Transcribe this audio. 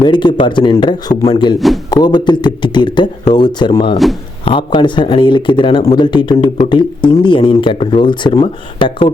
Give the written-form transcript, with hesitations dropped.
வேடிக்கை பார்த்து நின்ற சுப்மன் கில் கோபத்தில் திட்டி தீர்த்த ரோஹித் சர்மா. ஆப்கானிஸ்தான் அணிகளுக்கு எதிரான முதல் T20 போட்டியில் இந்திய அணியின் captain Rohit Sharma duck out.